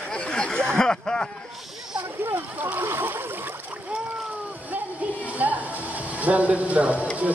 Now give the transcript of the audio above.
Väldigt blöt. Väldigt blöt.